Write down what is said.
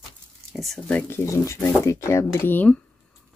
Essa daqui a gente vai ter que abrir.